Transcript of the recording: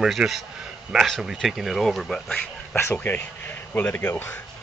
Is just massively taking it over, but that's okay. We'll let it go.